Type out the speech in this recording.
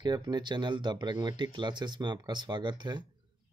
के अपने channel the pragmatic classes में आपका स्वागत है।